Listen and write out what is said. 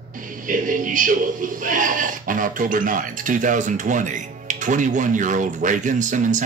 And then you show up with a bag. On October 9th, 2020, 21-year-old Reagan Simmons.